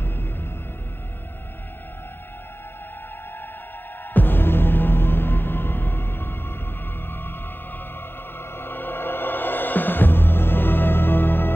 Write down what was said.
(no speech)